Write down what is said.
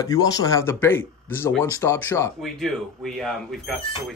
You also have the bait. This is a one-stop shop. We do. We've got, so we